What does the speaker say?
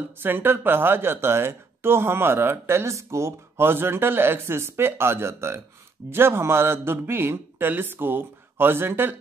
Centre पर आ जाता है तो हमारा telescope horizontal axis पे आ जाता है। जब हमारा दूरबीन टेलीस्कोप हॉरिजॉन्टल